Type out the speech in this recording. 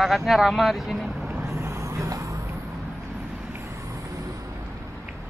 Masyarakatnya ramah di sini.